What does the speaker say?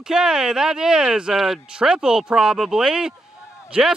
Okay, that is a triple probably. Jeff.